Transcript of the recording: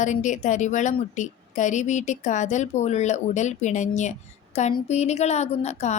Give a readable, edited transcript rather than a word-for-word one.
ാറിന്റെ തരിവള മുട്ടി കരിവീട്ടിക്കാതൽ പോലുള്ള ഉടൽ പിണഞ്ഞ് കൺപീലികളാകുന്ന.